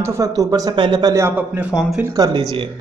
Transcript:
Of October से पहले पहले आप अपने फॉर्म फिल कर लीजिए।